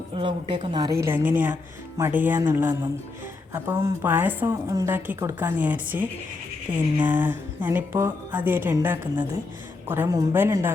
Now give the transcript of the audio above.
ഉള്ള കുട്ടികൾക്കൊന്നും അറിയില്ല എങ്ങനെയാണ് മടിയുക എന്നുള്ളതൊന്നും. അപ്പം പായസം ഉണ്ടാക്കി കൊടുക്കാമെന്ന് വിചാരിച്ച് പിന്നെ ഞാനിപ്പോൾ ആദ്യമായിട്ട് ഉണ്ടാക്കുന്നത്. കുറേ മുമ്പേ.